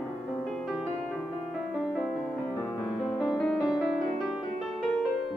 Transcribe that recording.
(no speech)